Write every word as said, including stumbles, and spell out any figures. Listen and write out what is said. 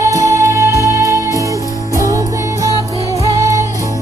Open up the heavens.